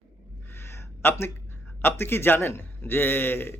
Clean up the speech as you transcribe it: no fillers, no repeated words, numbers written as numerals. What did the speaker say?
আপনি আপনি কি জানেন যে